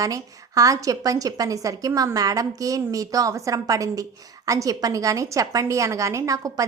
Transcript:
కానీ హా చెప్పని చెప్పనేసరికి మా మేడంకి మీతో అవసరం పడింది అని చెప్పని కానీ చెప్పండి అనగానే నాకు 10